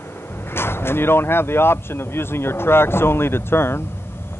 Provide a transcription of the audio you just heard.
And you don't have the option of using your tracks only to turn.